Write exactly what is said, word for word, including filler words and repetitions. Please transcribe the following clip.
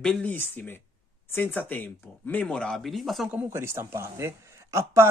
Bellissime, senza tempo, memorabili, ma sono comunque ristampate. A parte